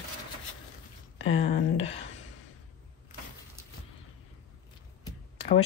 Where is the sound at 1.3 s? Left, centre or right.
Centre.